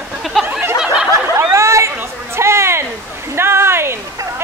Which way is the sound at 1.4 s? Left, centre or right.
Right.